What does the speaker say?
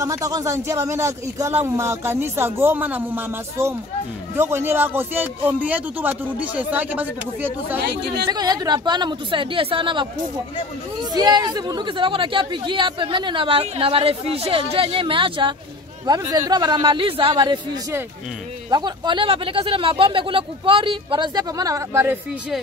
Kamata kwanza njia bamenda ikala mumakanisa Goma na muma masomo. Njo kwenye bako sie ombi yetu tu baturudishe Sake basi tukufie tu Sake. Siko yetu tunapana, mtusaidie sana bakubwa. Sie hizi bunduki za wako nakia pigia pembeni na ba réfugiés njo yenyewe imeacha ba M23 baramaliza ba réfugiés. Bako ole bapeleka zile mabombe kule kupori barazia pamoja na ba réfugiés.